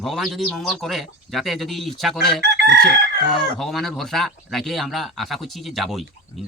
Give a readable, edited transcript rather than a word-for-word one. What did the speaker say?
ভগবান যদি মঙ্গল করে, যাতে যদি ইচ্ছা করে করছে, তো ভগবানের ভরসা রেখে আমরা আশা করছি যে যাবই।